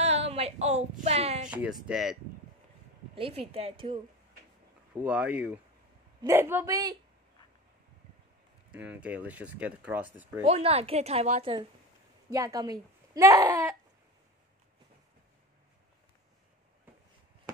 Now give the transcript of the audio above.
My old friend. She is dead. Leave it there too. Who are you? Dead Bobby. Okay, let's just get across this bridge. Oh no, I can't tie water. Yeah, got me. Nah.